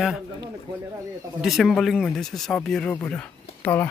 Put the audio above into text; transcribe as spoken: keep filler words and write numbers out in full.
डिसेम्बलिङ हुँदैछ सब यो रोपहरू तल।